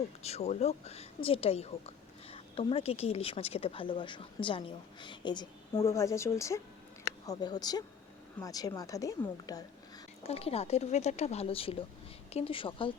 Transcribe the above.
ঝোল হোক, যেটাই হোক। তোমরা কে কে ইলিশ মাছ খেতে ভালোবাসো জানিও। এই যে মুড়ো ভাজা চলছে, হবে হচ্ছে মাছের মাথা দিয়ে মুগ ডাল। কালকে রাতের ওয়েদারটা ভালো ছিল, কিন্তু সকাল।